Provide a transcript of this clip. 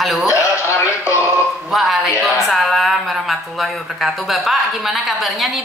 Halo. Ya, Assalamualaikum. Waalaikumsalam warahmatullahi wabarakatuh. Bapak, gimana kabarnya nih?